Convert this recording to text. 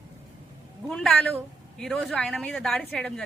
గూండాలు ఈరోజు ఆయన మీద దాడి చేయడం జరిగింది.